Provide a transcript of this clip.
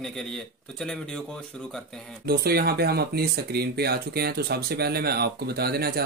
के लिए। तो चलें वीडियो को शुरू करते हैं। दोस्तों यहाँ पे हम अपनी स्क्रीन पे आ चुके हैं। तो सबसे पहले मैं आपको बता देना चाहता